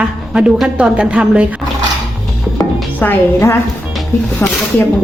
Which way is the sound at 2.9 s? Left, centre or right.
Left.